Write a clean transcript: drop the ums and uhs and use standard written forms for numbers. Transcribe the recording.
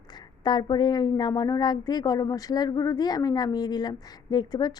তারপরে ওই নামানোর আগ দিয়ে গরম মশলার গুঁড়ো দিয়ে আমি নামিয়ে দিলাম। দেখতে পাচ্ছ।